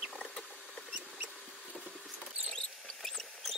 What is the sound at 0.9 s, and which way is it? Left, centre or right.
Rodents, right.